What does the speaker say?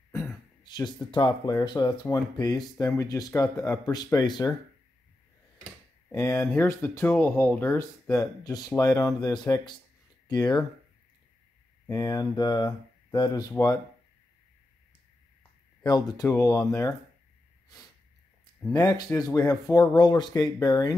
It's just the top layer, so that's one piece. Then we just got the upper spacer. And here's the tool holders that just slide onto this hex gear. And that is what held the tool on there. Next is we have four roller skate bearings.